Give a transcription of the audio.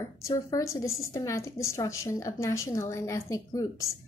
to refer to the systematic destruction of national and ethnic groups.